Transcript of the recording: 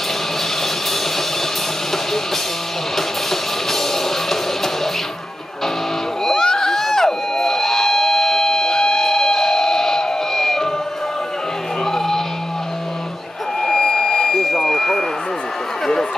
Jest za horror movie.